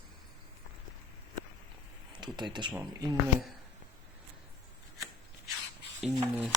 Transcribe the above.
Tutaj też mam inny.